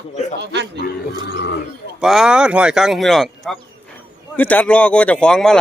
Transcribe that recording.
ป้าดห้อยกังพี่น้อง ครับ คือจัดรอก็เจ้าของมา